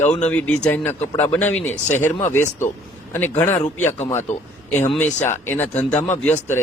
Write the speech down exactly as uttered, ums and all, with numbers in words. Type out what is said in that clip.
અવનવી ડિઝાઇનના કપડાં બનાવીને શહેરમાં વેચતો અને ઘણા રૂપિયા કમાતો. એ હંમેશા એના ધંધામાં વ્યસ્ત રહેતો.